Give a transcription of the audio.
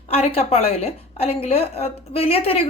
അര കപ്പ് അളവിൽ, അല്ലെങ്കിൽ വലിയ തരി.